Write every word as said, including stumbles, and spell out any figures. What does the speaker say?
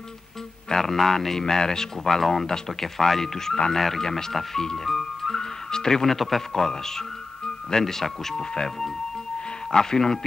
Περνάνε οι μέρες κουβαλώντας το κεφάλι τους πανέρια με σταφύλια. Στρίβουνε το πευκόδασο. Δεν τις ακούς που φεύγουν. Αφήνουν.